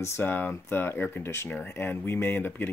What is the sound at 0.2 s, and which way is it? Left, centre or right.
Speech, left.